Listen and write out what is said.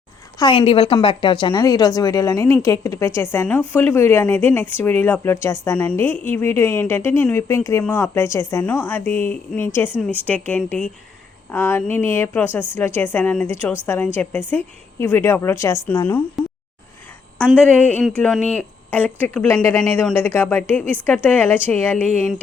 Hi అండి, welcome back to our channel. ఈరోజు వీడియోలోని నేను కేక్ ప్రిపేర్ చేశాను. ఫుల్ వీడియో అనేది నెక్స్ట్ వీడియోలో అప్లోడ్ చేస్తానండి. ఈ వీడియో ఏంటంటే నేను whipping cream apply చేశాను. అది నేను చేసిన మిస్టేక్ ఏంటి, నేను ఏ ప్రాసెస్లో చేశాను అనేది చూస్తారని చెప్పేసి ఈ వీడియో అప్లోడ్ చేస్తున్నాను. అందరి ఇంట్లోని ఎలక్ట్రిక్ బ్లెండర్ అనేది ఉండదు కాబట్టి విస్కర్తో ఎలా చేయాలి ఏంటి.